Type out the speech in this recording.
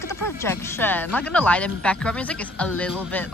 Look at the projection. Not gonna lie, the background music is a little bit